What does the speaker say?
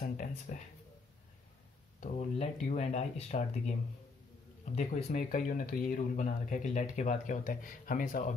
Sentence पे। तो let you and I start the game. अब देखो इसमें कईयों ने तो ये रूल बना रखा है कि लेट के बाद क्या होता है, हमेशा।